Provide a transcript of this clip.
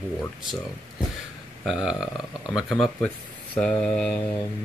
Board. So I'm going to come up with.